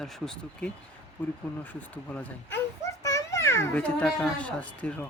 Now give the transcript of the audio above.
সুস্থকে পরিপূর্ণ সুস্থ বলা যায়। বেঁচে থাকা স্বাস্থ্যের।